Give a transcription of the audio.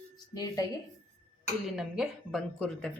ನೀಟಾಗಿ ಇಲ್ಲಿ ನಮಗೆ ಬಂದು ಕೂರುತ್ತೆ.